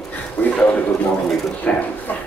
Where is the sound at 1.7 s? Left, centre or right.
Left.